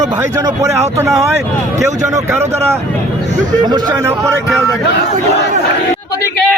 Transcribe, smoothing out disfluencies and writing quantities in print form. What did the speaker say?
ভাই যেন পরে আহত না হয়, কেউ যেন কারো দ্বারা সমস্যায় না পড়ে, খেয়াল রাখবেন।